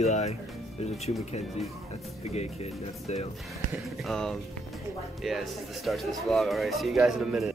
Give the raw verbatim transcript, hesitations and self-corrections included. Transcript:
Eli. There's the two Mackenzies. That's the gay kid, and that's Dale. Um, yeah, this is the start to this vlog. Alright, see you guys in a minute.